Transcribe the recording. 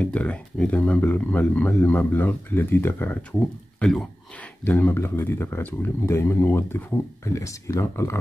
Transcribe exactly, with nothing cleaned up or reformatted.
دراهم. إذا ما المبلغ الذي دفعته الأم؟ إذا المبلغ الذي دفعته الأم، دائما نوظف الأسئلة.